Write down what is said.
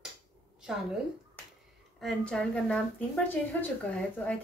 channel and channel का नाम 3 बार change हो चुका है, तो आई।